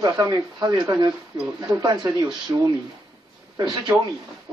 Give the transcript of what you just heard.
表上面它这个断层有一个断层里有15米，对，19米。